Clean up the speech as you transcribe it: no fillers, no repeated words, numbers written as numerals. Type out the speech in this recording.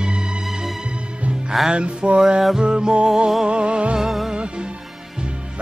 And forevermore.